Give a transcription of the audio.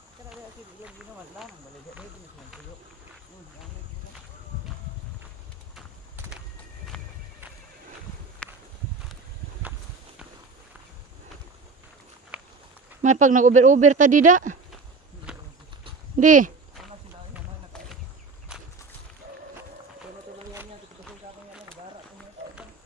May pag nag-over-over ta dida. Di.